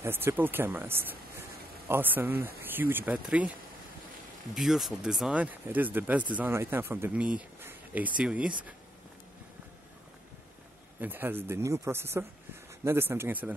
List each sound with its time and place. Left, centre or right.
0.0 s speech: right
4.6 s speech: centre
5.3 s speech: right
6.5 s speech: right
7.1 s speech: centre
11.0 s speech: right
11.6 s speech: right